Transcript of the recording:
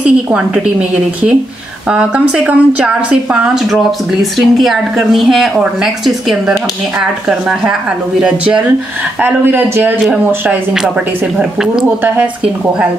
सी ही quantity में ये देखिए कम से कम 4 से 5 ड्रॉप्स ग्लिसरीन की ऐड करनी है। और नेक्स्ट इसके अंदर हमने ऐड करना है aloe vera gel. Aloe vera gel जो है मॉइस्चराइजिंग प्रॉपर्टी से भरपूर होता है, स्किन को हेल्दी।